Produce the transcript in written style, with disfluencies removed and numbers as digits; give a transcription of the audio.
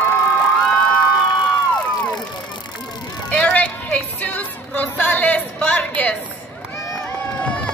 Eric Jesus Rosales Vargas.